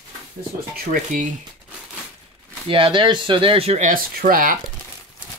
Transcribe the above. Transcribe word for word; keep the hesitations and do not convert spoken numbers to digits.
This was tricky. Yeah, there's so there's your S-trap.